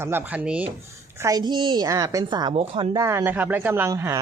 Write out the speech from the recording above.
สำหรับคันนี้ ใครที่เป็นสาวก Honda นะครับ และกำลังหา